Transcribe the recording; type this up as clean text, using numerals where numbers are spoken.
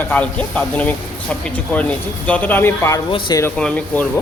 কালকে, তার জন্য আমি সব কিছু করে নিয়েছি। যতটা আমি পারবো সেই রকম আমি করব।